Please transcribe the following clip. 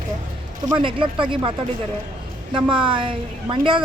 ತುಂಬ ನೆಗ್ಲೆಕ್ಟಾಗಿ ಮಾತಾಡಿದ್ದಾರೆ. ನಮ್ಮ ಮಂಡ್ಯ.